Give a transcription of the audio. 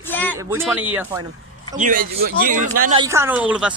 Yeah. Which one of you are fighting them? You, no, you can't all of us.